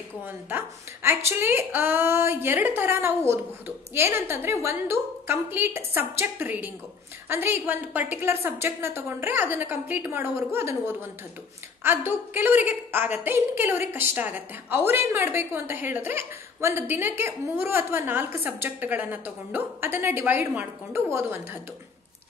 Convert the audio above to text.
ಅಂತ. ಆ್ಯಕ್ಚುಲಿ ಎರಡು ಥರ ನಾವು ಓದಬಹುದು. ಏನಂತಂದರೆ, ಒಂದು complete subject reading. ಅಂದರೆ ಈಗ ಒಂದು ಪರ್ಟಿಕ್ಯುಲರ್ ಸಬ್ಜೆಕ್ಟ್ನ ತಗೊಂಡ್ರೆ ಅದನ್ನು ಕಂಪ್ಲೀಟ್ ಮಾಡೋವರೆಗೂ ಅದನ್ನು ಓದುವಂಥದ್ದು. ಅದು ಕೆಲವರಿಗೆ ಆಗತ್ತೆ, ಇನ್ನು ಕೆಲವರಿಗೆ ಕಷ್ಟ ಆಗತ್ತೆ. ಅವ್ರೇನು ಮಾಡಬೇಕು ಅಂತ ಹೇಳಿದ್ರೆ, ಒಂದು ದಿನಕ್ಕೆ 3 ಅಥವಾ 4 ಸಬ್ಜೆಕ್ಟ್ಗಳನ್ನು ತಗೊಂಡು ಅದನ್ನು ಡಿವೈಡ್ ಮಾಡಿಕೊಂಡು ಓದುವಂಥದ್ದು.